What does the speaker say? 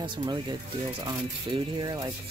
Have some really good deals on food here, like